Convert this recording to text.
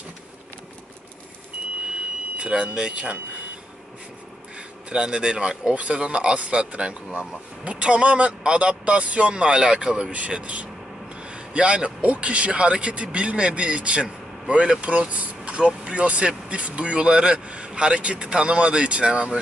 Trendeyken, trende değilim. Off sezonda asla tren kullanmam. Bu tamamen adaptasyonla alakalı bir şeydir. Yani o kişi hareketi bilmediği için, böyle proprioseptif duyuları hareketi tanımadığı için hemen böyle.